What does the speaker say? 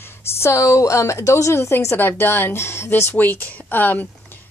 So those are the things that I've done this week.